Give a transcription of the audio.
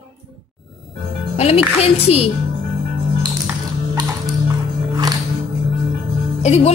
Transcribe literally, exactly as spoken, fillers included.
বলে আমি খেলছি। এদিক।